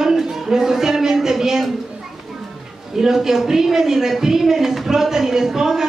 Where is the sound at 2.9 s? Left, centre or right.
Centre.